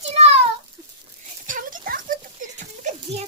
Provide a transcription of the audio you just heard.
ছিল।